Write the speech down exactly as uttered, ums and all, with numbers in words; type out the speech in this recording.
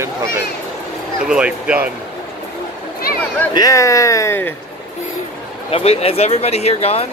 Puppet. So we're like done. Yay! Have we, has everybody here gone?